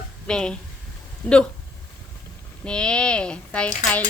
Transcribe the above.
นี่ ดู นี่ ใส่ไข่